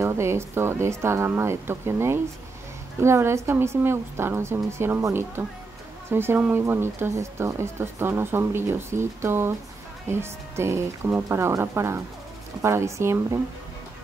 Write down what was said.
De esta gama de Tokyo Nails, y la verdad es que a mí sí me gustaron, se me hicieron bonitos, se me hicieron muy bonitos estos tonos, son brillositos, como para ahora, para diciembre.